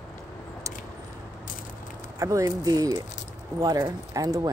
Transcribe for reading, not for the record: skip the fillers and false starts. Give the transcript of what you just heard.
I believe the water and the wind.